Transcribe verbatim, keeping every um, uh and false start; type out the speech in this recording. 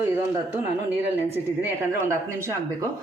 ಇದೊಂದು ಹತ್ತು ನಾನು ನೀರಲ್ಲಿ ನೆನೆಸಿಟ್ಟಿದ್ದೀನಿ, ಯಾಕಂದರೆ ಒಂದು ಹತ್ತು ನಿಮಿಷ ಆಗಬೇಕು.